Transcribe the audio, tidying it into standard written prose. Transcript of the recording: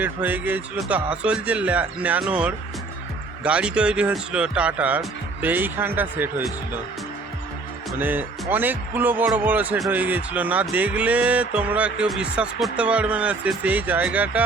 হয়ে গিয়েছিল। তো আসল যে ন্যানোর গাড়ি তৈরি হয়েছিল টাটার, তো এইখানটা সেট হয়েছিল। মানে অনেকগুলো বড় বড় সেট হয়ে গিয়েছিল, না দেখলে তোমরা কেউ বিশ্বাস করতে পারবে না সে সেই জায়গাটা।